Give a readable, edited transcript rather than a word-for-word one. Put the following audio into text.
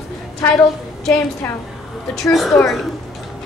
Titled Jamestown, The True Story.